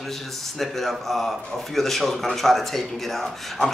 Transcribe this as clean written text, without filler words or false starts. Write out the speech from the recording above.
This is just a snippet of a few of the shows we're going to try to take and get out. I'm